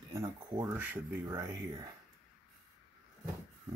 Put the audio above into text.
And a quarter should be right here.